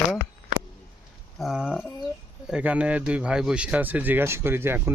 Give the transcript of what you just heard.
এখানে দুই ভাই বসে আছে, জিজ্ঞাসা করি যে এখন।